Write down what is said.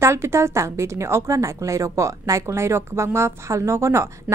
Talpital tang bedekni okra naikolnairokbo. Naikolnairok kwbangma phalnogono.